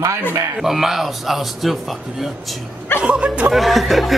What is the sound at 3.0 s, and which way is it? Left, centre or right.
Speech, right.